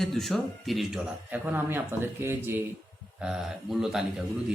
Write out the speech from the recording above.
$230। এখন আমি আপনাদেরকে যে মূল্য তালিকাগুলো দিয়ে